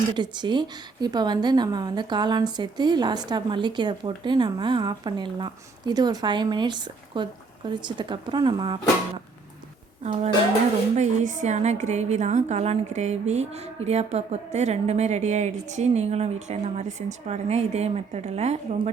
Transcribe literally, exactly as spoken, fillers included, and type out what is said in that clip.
வெந்துடுச்சு. இப்போ வந்து நம்ம வந்து காளான் சேர்த்து லாஸ்ட்டாக மல்லிக்கீரை போட்டு நம்ம ஆஃப் பண்ணிடலாம். இது ஒரு ஃபைவ் மினிட்ஸ் கொ கொதிச்சதுக்கப்புறம் நம்ம ஆஃப் பண்ணலாம். அவ்வளோதாங்க. ரொம்ப ஈஸியான கிரேவி தான். காளான் கிரேவி, இடியாப்ப கொத்து ரெண்டுமே ரெடி ஆகிடுச்சி. நீங்களும் வீட்டில் இந்த மாதிரி செஞ்சு பாருங்கள். இதே மெத்தடில் ரொம்ப.